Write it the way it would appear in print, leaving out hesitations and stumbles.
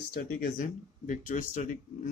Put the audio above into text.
Static agent, bacteriostatic.